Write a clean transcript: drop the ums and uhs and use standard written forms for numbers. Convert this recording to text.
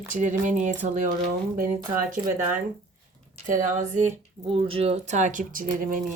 Takipçilerime niyet alıyorum. Beni takip eden Terazi burcu takipçilerime niyet.